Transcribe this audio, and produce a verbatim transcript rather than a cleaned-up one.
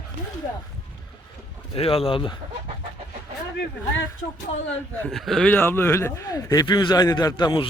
Eyvallah abla. Ya hayat çok pahalandı. Öyle abla öyle. Hepimiz aynı dertten muzdarip.